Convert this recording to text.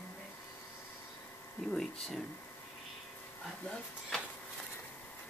You eat soon. I loved it.